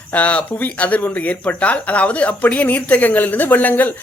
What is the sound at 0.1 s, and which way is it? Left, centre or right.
Speech, centre.